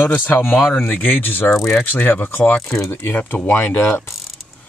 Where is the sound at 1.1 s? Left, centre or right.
Left.